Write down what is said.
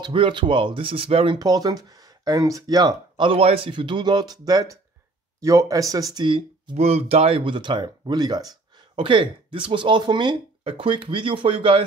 Virtual. This is very important. And yeah, otherwise, if you do not that, your SSD will die with the time. Really, guys. Okay, this was all for me. A quick video for you guys.